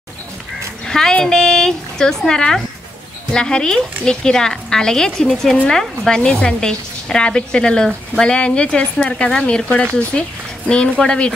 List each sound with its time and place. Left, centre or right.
0.8 s dog: centre
1.2 s a woman's voice: centre